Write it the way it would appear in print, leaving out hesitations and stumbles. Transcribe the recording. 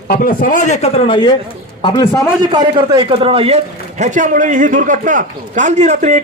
आपला समाज एकत्र नाहीये, आपले सामाजिक कार्यकर्ते एकत्र नाहीयेत. ह्याच्यामुळे ही दुर्घटना काल जी रात्री.